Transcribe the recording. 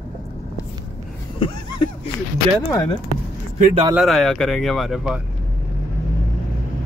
Genuine है, फिर dollar आया करेंगे हमारे पास।